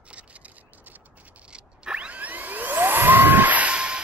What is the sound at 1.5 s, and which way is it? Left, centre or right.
Mechanisms, right.